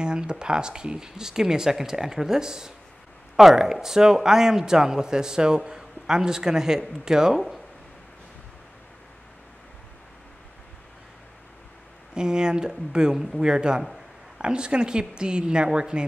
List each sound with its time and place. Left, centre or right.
0.0 s a man's voice: right
7.3 s speech: centre
12.1 s speech: centre